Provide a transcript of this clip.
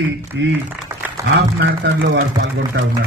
ఈ half marathon లో వారు పాల్గొంటా ఉన్నారు.